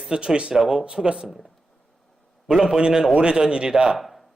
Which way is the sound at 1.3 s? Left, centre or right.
Centre.